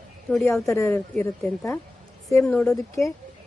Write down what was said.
ನೋಡಿ ಯಾವ ಥರ ಇರುತ್ತೆ ಅಂತ. ಸೇಮ್ ನೋಡೋದಕ್ಕೆ.